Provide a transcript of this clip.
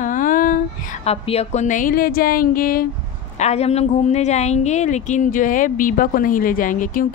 हाँ, अपिया को नहीं ले जाएंगे। आज हम लोग घूमने जाएंगे, लेकिन जो है बीबा को नहीं ले जाएंगे, क्योंकि।